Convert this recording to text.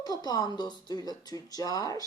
Papağan dostuyla tüccar.